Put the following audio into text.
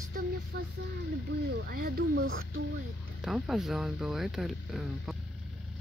Что у меня фазан был, а я думаю, кто это? Там фазан был, а это.